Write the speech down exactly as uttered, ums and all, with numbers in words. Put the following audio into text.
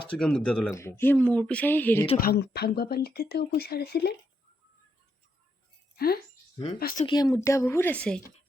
টকীয়া মুদ্ৰাটো লাগব। এই মোৰ পিছে এই হেৰিটো ভাং ভাংবা পাৰিলে তেওঁ পইচা আছিলে হা। হুম? পাঁচ টকীয়া মুদ্ৰা বহুত আছে।